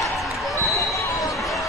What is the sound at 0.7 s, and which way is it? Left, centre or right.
Basketball bounce, left.